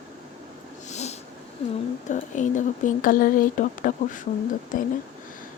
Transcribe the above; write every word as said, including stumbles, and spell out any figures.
তো এই দেখো পিঙ্ক কালারের এই টপটা খুব সুন্দর, তাই না?